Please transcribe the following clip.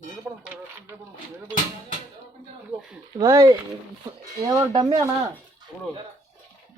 భాయ్, ఎవరు డమ్మీ అన్నా?